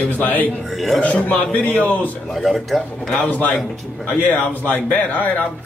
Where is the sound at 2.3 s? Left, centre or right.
Centre.